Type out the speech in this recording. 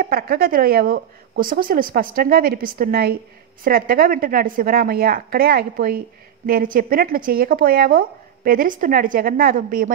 ప్రక్క గదిలో ఏవో గుసగుసలు స్పష్టంగా వినిపిస్తున్నాయి. శ్రద్ధగా వింటున్నాడు శివరామయ్య అక్కడే ఆగిపోయి. నేను చెప్పినట్లు చెయ్యకపోయావో బెదిరిస్తున్నాడు జగన్నాథం. భీమ.